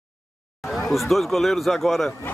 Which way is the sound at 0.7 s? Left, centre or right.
Centre.